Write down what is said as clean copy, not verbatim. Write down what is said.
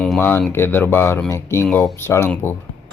Hanuman के दरबार में, કિંગ ઓફ સાળંગપુર.